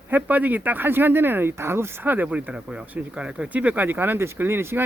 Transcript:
해 빠지기 딱 1시간 전에는 다 사라져 버리더라고요. 순식간에. 그 집에까지 가는데 걸리는 시간이.